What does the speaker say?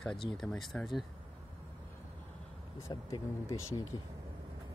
Pescadinha até mais tarde, né? Quem sabe pegamos um peixinho aqui.